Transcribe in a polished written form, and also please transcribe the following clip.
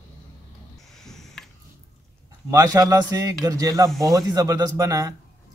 माशाल्लाह से गजरेला बहुत ही ज़बरदस्त बना है।